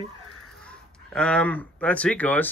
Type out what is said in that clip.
That's it, guys.